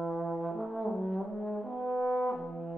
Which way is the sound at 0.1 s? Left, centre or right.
Centre.